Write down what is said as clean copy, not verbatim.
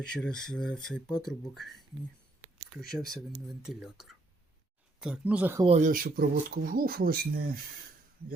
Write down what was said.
Через цей патрубок і включався вентилятор. Так, ну, заховав я всю проводку в гофру, ось не.